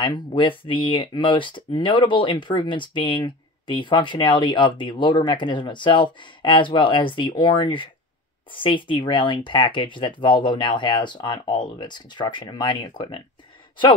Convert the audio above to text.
With the most notable improvements being the functionality of the loader mechanism itself, as well as the orange safety railing package that Volvo now has on all of its construction and mining equipment. So